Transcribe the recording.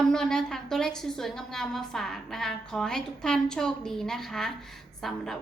คำนวณแนวทางตัวเลขสวยๆงามๆมาฝากนะคะ ขอให้ทุกท่านโชคดีนะคะสำหรับ